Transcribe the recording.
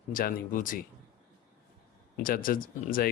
জানি, বুঝি। যার যার জায়গা।